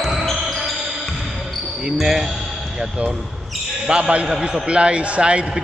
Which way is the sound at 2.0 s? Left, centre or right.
Centre.